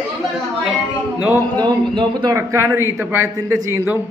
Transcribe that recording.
നോമ്പ് തുറക്കാനൊരു ഈത്തപ്പഴത്തിന്റെ ചീന്തും.